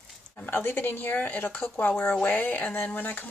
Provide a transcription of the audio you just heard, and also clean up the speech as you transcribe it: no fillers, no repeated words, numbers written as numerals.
I'll leave it in here. It'll cook while we're away, and then when I come